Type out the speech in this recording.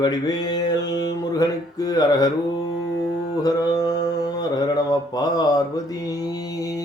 வடிவேல் முருகனுக்கு அரகரூஹரா, அரஹர நம பார்வதி.